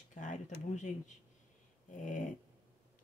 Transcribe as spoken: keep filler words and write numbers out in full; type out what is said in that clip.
Boticário, tá bom, gente? É,